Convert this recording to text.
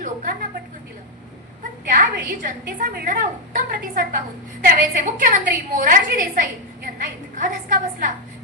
लोकांना पटवून दिलं. पण त्यावेळी जनतेचा मिळणारा उत्तम प्रतिसाद पाहून त्यावेळेचे मुख्यमंत्री मोरारजी देसाई यांना इतका धसका बसला.